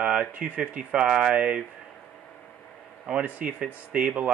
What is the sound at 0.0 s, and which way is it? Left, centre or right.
Speech, centre.